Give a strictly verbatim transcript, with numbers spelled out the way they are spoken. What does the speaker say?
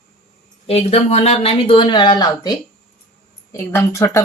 एकदम होणार नाही, मी दोन वेळा लावते. एकदम छोटा.